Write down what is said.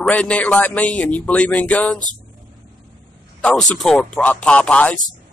Redneck like me and you believe in guns, don't support Popeyes.